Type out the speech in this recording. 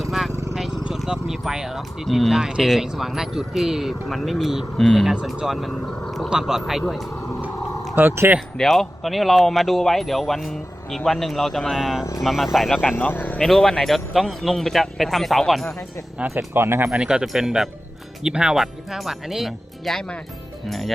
ส่วนมากให้ชุมชนก็มีไฟอะเนาะที่ติดได้ให้แสงสว่างหน้าจุดที่มันไม่มีในการสัญจรมันเพื่อความปลอดภัยด้วย โอเค เดี๋ยวตอนนี้เรามาดูไว้เดี๋ยววันอีกวันหนึ่งเราจะมาใส่แล้วกันเนาะไม่รู้วันไหนเดี๋ยวต้องลงไปจะไปทำเสาก่อน ให้เสร็จ นะเสร็จก่อนนะครับ อันนี้ก็จะเป็นแบบ25 วัตต์ 25 วัตต์อันนี้ นะ ย้ายมา นะ